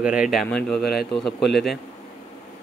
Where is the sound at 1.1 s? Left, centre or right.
Centre.